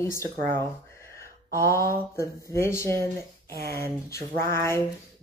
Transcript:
To grow. All the vision and drive.